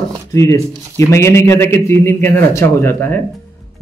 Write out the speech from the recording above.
3 days। ये मैं ये नहीं कहता कि 3 दिन के अंदर अच्छा हो जाता है।